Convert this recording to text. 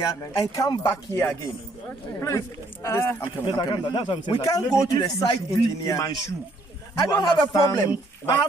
And come back here again. Please, I'm coming, I'm coming. We can't go to the site engineer. My shoe. I don't have a problem. I have